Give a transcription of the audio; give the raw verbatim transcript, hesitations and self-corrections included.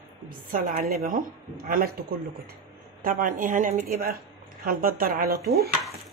بالصلاة على النبي اهو، عملته كله كده. طبعا إيه هنعمل إيه بقى؟ هنبدر على طول.